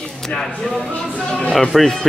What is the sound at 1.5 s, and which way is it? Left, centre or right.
Speech, centre.